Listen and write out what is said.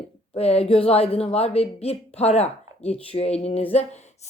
Göz aydını var ve bir para geçiyor elinize.